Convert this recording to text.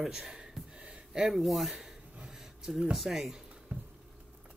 Everyone to do the same.